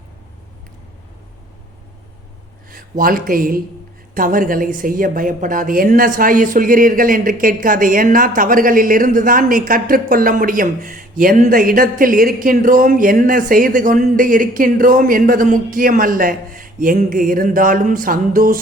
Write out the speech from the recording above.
வாழ்க்கையில் தவறுகளை செய்ய பயப்படாது. என்ன சாயி சொல்கிறீர்கள் என்று கேட்காதே. ஏன்னா தவறுகளில் இருந்து தான் நீ கற்றுக்கொள்ள முடியும். எந்த இடத்தில் இருக்கின்றோம், என்ன செய்து கொண்டு இருக்கின்றோம் என்பது முக்கியம் அல்ல. எங்கு இருந்தாலும் சந்தோஷம்.